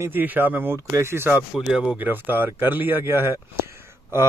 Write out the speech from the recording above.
थी। शाह महमूद कुरैशी साहब को जो है वो गिरफ़्तार कर लिया गया है।